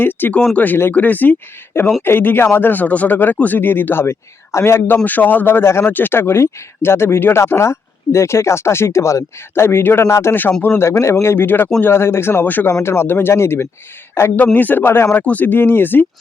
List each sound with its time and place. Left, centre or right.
0.2 s speech: left
5.0 s speech: left
14.3 s speech: left